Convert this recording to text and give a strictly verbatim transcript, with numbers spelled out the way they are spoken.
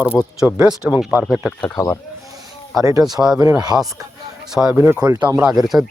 সর্বোচ্চ বেস্ট এবং পারফেক্ট একটা খাবার। আর এটা সয়াবিনের হাস্ক, সয়াবিনের খোলটা আমরা আগের।